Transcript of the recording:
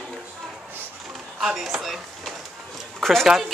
Obviously. Chris got.